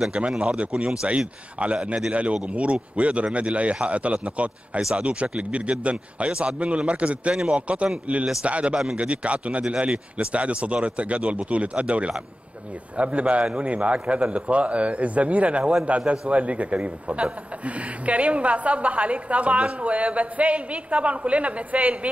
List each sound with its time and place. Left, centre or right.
0.4 s speech: right